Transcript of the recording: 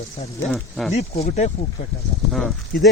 Sir ఇది లీప్కి ఒకటే పూకు పెట్టాలి. ఇదే.